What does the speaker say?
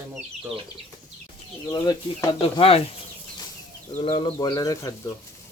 মুক্ত। এগুলো যে কি খাদ্য খায়, এগুলো হলো ব্রয়লারের খাদ্য।